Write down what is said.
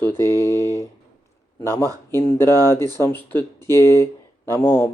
నమః ఇంద్రాది సంస్తుత్యే నమో.